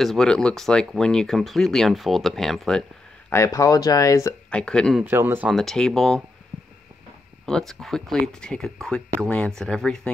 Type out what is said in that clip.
Is what it looks like when you completely unfold the pamphlet. I apologize, I couldn't film this on the table. Let's quickly take a quick glance at everything.